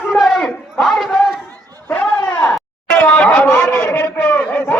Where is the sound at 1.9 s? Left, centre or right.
Left.